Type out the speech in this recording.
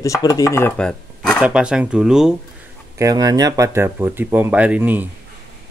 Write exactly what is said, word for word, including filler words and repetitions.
Itu seperti ini sobat. Kita pasang dulu keongannya pada bodi pompa air ini.